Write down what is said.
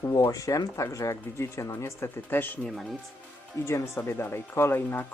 Łosiem, także jak widzicie, no niestety też nie ma nic. Idziemy sobie dalej. Kolejna.